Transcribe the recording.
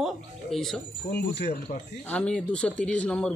এইসব। কোন বুথে আপনি প্রার্থী? আমি 230 নম্বর।